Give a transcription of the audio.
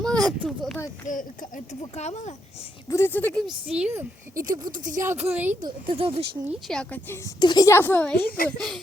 Камера тут, отак, типу камера буде це таким сірим, і типу тут я прийду, ти зробиш ніч якось, типу я прийду.